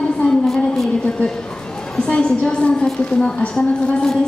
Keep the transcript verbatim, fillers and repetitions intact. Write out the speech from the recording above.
際に流れている曲、久石譲さん作曲の明日の翼です。